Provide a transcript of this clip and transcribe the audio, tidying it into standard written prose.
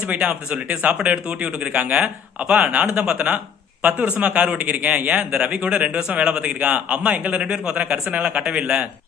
போயிட்டான் அப்படின்னு சொல்லிட்டு சாப்பாடு எடுத்து ஊட்டி விட்டு இருக்காங்க. அப்பா நானும் தான் பார்த்தனா 10 வருஷமா கார் ஓட்டிக்கிருக்கேன், ஏன் இந்த ரவி கூட 2 வருஷம் வேலை பார்த்துக்கிருக்கான், அம்மா எங்களை 2 பேருக்கும் பார்த்தா கரிசனை எல்லாம் கட்டவே இல்லை.